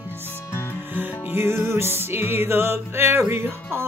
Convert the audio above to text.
You see the very heart.